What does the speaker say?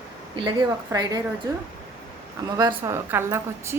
ఇలాగే ఒక ఫ్రైడే రోజు అమ్మవారి కల్లోకి వచ్చి.